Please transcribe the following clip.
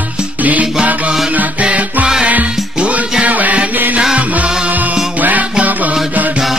Mi gbɔ bo nɔte kpɔn ɛ, wú jɛ́n wɛ mi ná mɔ, wɛ kpó bo dó ɖɔ